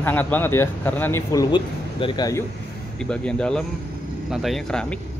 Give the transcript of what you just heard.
Hangat banget ya, karena ini full wood dari kayu. Di bagian dalam lantainya keramik.